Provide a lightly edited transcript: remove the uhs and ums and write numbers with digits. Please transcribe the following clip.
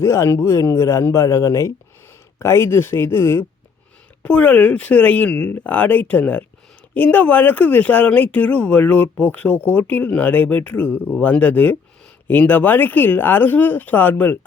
அன்பு என்கிற அன்பழகனை கைது செய்து புழல் சிறையில் அடைத்தனர். இந்த வழக்கு விசாரணை திருவள்ளூர் போக்சோ கோர்ட்டில் நடைபெற்று வந்தது. இந்த வழக்கில் அரசு சார்பில்.